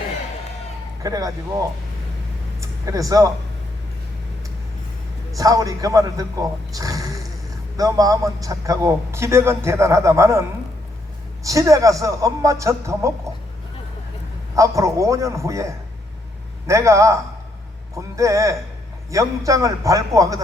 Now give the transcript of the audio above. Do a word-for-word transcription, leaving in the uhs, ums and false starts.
그래가지고 그래서 사울이 그 말을 듣고 참, 너 마음은 착하고 기백은 대단하다마는 집에 가서 엄마 젖 더 먹고 앞으로 오 년 후에 내가 군대에 영장을 발부하거든.